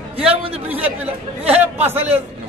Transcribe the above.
ఏముంది బీజేపీలో? ఏం పసలేదు.